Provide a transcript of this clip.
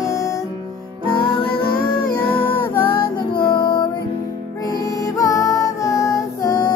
Hallelujah, thine the glory. Revive us.